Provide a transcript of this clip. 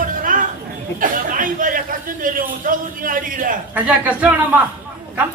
வாங்கி பாரு, கஷ்டம் தெரியும். உன் சௌகரியத்துக்கு அடிக்கிற. ஐயா, கஷ்டம் வேணாமா.